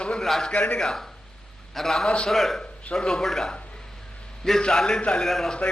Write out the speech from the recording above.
राजकारणी का? रामा सरळ सरळ धोपट का? जे चालले चालले रस्ता.